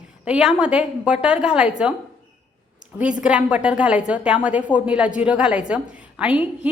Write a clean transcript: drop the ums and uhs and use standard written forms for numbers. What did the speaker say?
तर यामध्ये बटर घालायचं, 20 ग्रॅम बटर घालायचं, त्यामध्ये फोडणीला जिरं घालायचं आणि ही.